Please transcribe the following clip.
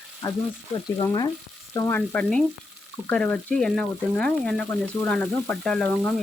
அதுவும் வச்சுக்கோங்க. Stove on பண்ணி குக்கரை வச்சு எண்ணெய் ஊற்றுங்க. எண்ணெய் கொஞ்சம் சூடானதும் பட்டை, லவங்கம்.